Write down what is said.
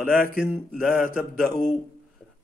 ولكن لا تبدأوا.